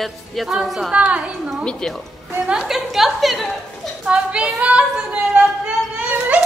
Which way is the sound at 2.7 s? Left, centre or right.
Centre.